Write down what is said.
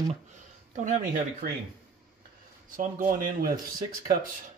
Don't have any heavy cream. So I'm going in with 6 cups.